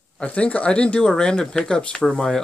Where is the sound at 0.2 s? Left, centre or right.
Left.